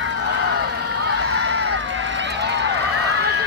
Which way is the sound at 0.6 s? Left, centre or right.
Right.